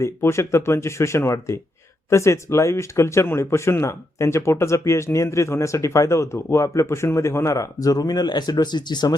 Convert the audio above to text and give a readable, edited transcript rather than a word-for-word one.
पोषक तत्वांचे शोषण वाढते. तसेच लाईव्ह यीस्ट कल्चरमुळे पशूंना त्यांच्या पोटाचा पीएच नियंत्रित होण्यासाठी फायदा होतो व आपल्या पशूंमध्ये होणारा जो रुमिनल ॲसिडोसिसची समस्या.